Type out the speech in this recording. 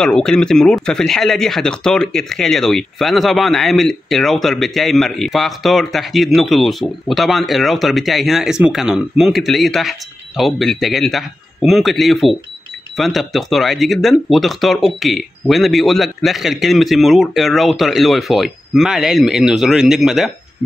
وكلمه المرور، ففي الحالة دي هتختار إدخال يدوي. فأنا طبعا عامل الراوتر بتاعي مرئي، فهختار تحديد نقطة الوصول. وطبعا الراوتر بتاعي هنا اسمه كانون، ممكن تلاقيه تحت اهو بالاتجاه اللي تحت، وممكن تلاقيه فوق، فانت بتختار عادي جدا وتختار OK. وهنا بيقول لك دخل كلمة المرور الراوتر الواي فاي، مع العلم ان زرار النجمة ده.